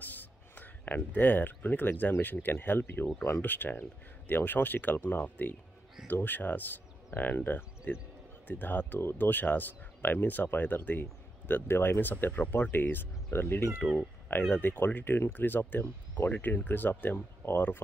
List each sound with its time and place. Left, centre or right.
0.0 s a sound: left
2.2 s speech: left
11.6 s speech: left